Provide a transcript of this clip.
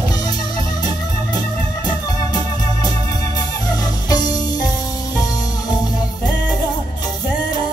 Una vera, vera.